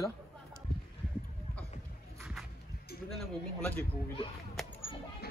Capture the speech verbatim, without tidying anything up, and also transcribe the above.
Ibinene bogun hola je ko.